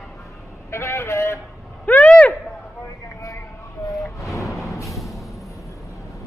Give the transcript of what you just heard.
Woo!